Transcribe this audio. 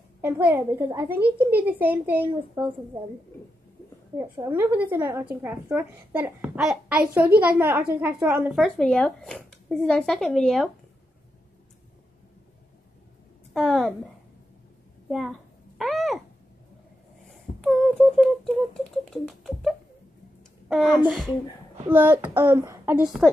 And Play-Doh, because I think you can do the same thing with both of them. I'm not sure. I'm going to put this in my arts and crafts drawer. Then I showed you guys my arts and crafts drawer on the first video. This is our second video. Yeah. Ah! Look, I just like.